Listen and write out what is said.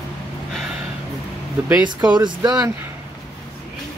The base coat is done.